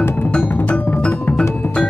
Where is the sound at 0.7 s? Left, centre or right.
Left.